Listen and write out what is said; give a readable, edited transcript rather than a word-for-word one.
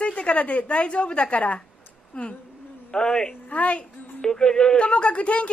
着いてからで大丈夫だから。うん。はい。はい。了解です。ともかく天気。